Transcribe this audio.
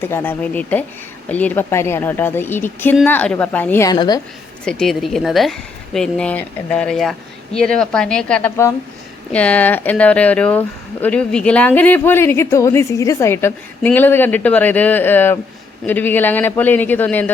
കാണാൻ വേണ്ടിയിട്ട് വലിയൊരു പപ്പാനിയാണ് കേട്ടോ അത്. ഇരിക്കുന്ന ഒരു പപ്പാനിയാണത് സെറ്റ് ചെയ്തിരിക്കുന്നത്. പിന്നെ എന്താ പറയുക, ഈ ഒരു പപ്പാനിയെ കണ്ടപ്പം എന്താ പറയുക, ഒരു വികലാംഗനെ പോലെ എനിക്ക് തോന്നി. സീരിയസ് ആയിട്ടും നിങ്ങളിത് കണ്ടിട്ട് പറയത് ഒരു വികലാംഗനെ പോലെ എനിക്ക് തോന്നി. എന്താ.